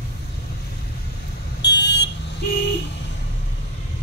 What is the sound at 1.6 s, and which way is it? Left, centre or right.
Vehicle, left.